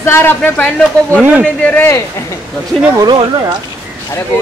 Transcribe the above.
Sir अपने fan लोग को फोटो नहीं दे रहे। नहीं बोलो बोलो यार। अरे।